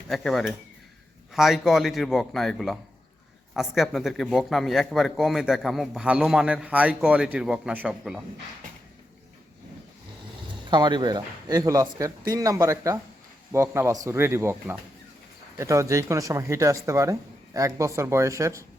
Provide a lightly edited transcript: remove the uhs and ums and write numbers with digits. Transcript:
একেবারে হাই কোয়ালিটির বকনা এগুলা। আজকে আপনাদেরকে বকনা আমি একেবারে কমে দেখামো, ভালো মানের হাই কোয়ালিটির বকনা সবগুলা। খামারি বেড়া, এই হলো আজকের 3 নাম্বার একটা বকনা বাছুর, রেডি বকনা। এটাও যেই কোনো সময় হিটে আসতে পারে, 1 বছর বয়সের।